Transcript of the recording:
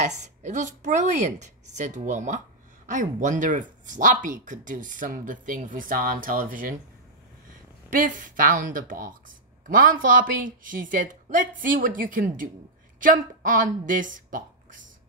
Yes, it was brilliant, said Wilma. I wonder if Floppy could do some of the things we saw on television. Biff found the box. Come on, Floppy, she said. Let's see what you can do. Jump on this box.